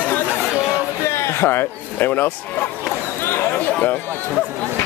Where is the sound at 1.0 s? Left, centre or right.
Left.